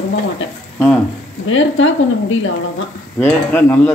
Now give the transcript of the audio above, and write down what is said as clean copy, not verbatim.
ரொம்ப மாட்டேன். வேர்த்தா கொஞ்சம் முடியல, அவ்வளோதான். வேர்த்தா நல்ல.